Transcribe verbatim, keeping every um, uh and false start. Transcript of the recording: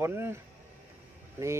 น นี่